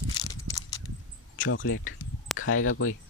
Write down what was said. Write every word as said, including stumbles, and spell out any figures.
Chocolate खाएगा कोई?